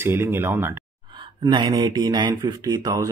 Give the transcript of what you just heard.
Selling ఎలా ఉందంటే 980, 950, 1000.